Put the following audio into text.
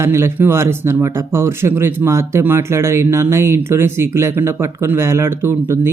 ధాన్యలక్ష్మి వారిస్తుంది అనమాట. పౌరుషం గురించి మా అత్తే మాట్లాడారు, నాన్న ఇంట్లోనే సీకు లేకుండా పట్టుకొని వేలాడుతూ ఉంటుంది.